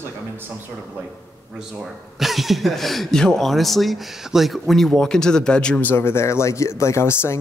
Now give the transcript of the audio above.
Like I'm in some sort of like resort. Yo, honestly, like when you walk into the bedrooms over there, like I was saying.